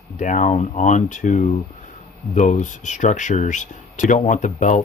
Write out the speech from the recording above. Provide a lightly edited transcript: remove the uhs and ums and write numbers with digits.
down onto those structures. You don't want the belt.